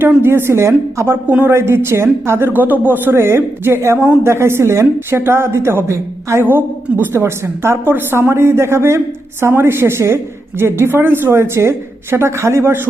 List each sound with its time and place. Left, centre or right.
0.0 s a woman's voice: right